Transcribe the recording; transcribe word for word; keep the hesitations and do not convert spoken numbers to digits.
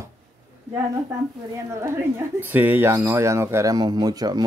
Ya no están pudriendo los riñones. Sí, ya no, ya no queremos mucho.